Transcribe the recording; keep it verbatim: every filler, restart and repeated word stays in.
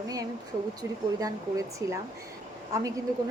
আমি সবুজ চুড়ি পরিধান করেছিলাম। আমি কিন্তু কোনো।